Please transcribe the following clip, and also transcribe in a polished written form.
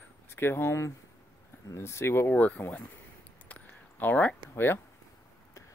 Let's get home and see what we're working with. All right, well,